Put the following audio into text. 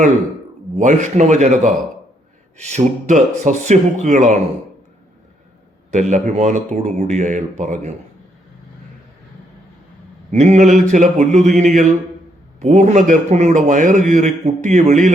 വൈഷ്ണവ ജനത ശുദ്ധ സസ്യഭുക്കുകളാണ്, തെല്ലഭിമാനത്തോടുകൂടി അയാൾ പറഞ്ഞു. നിങ്ങളിൽ ചില പുല്ലുതീനികൾ പൂർണ്ണ ഗർഭിണിയുടെ വയറ് കീറി കുട്ടിയെ വെളിയിൽ.